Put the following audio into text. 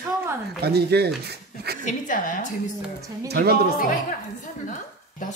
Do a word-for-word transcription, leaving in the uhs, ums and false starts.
처음 하는데. 아니 이게 재밌지 않아요? 재밌어요. 재밌 잘 만들었어. 내가 이걸 안 샀나?